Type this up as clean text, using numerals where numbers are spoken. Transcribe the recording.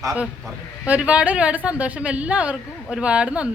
ഒരുപാട് ഒരുപാട് സന്തോഷം. എല്ലാവർക്കും ഒരുപാട് നന്ദി.